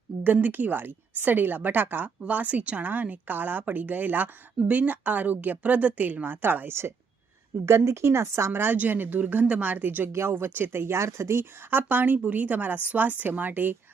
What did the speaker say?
ગંદકીવાળી, સડેલા બટાકા, વાસી ચણા અને કાળા પડી ગયેલા બિન આરોગ્યપ્રદ તેલમાં તળાય છે. ગંદકીના સામ્રાજ્ય અને દુર્ગંધ મારતી જગ્યાઓ વચ્ચે તૈયાર થતી આ પાણીપુરી તમારા સ્વાસ્થ્ય માટે